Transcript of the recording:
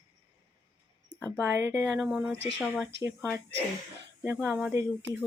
আর বাইরেটা যেন মনে হচ্ছে সব আজকে ফাটছে। দেখো আমাদের রুটি।